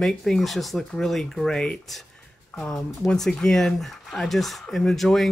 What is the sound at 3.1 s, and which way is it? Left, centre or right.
Speech, centre.